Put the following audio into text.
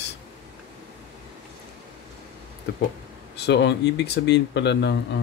Ito po. So, ang ibig sabihin pala ng